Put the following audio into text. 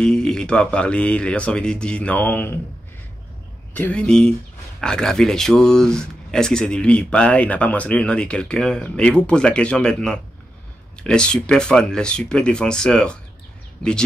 Hérito a parlé, les gens sont venus dire non, tu es venu aggraver les choses. Est-ce que c'est de lui il parle? Il n'a pas mentionné le nom de quelqu'un. Mais il vous pose la question maintenant. Les super fans, les super défenseurs de